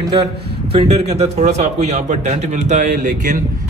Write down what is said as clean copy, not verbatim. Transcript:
Fender के अंदर थोड़ा सा आपको यहाँ पर डेंट मिलता है, लेकिन।